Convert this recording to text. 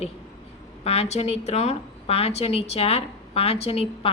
5 અને 3, 5 અને 4, 5 અને 5.